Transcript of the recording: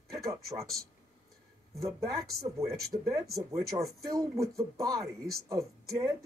Pickup trucks, the backs of which, the beds of which are filled with the bodies of dead.